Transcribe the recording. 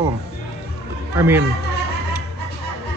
I mean,